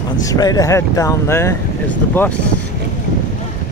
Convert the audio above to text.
And straight ahead down there is the bus.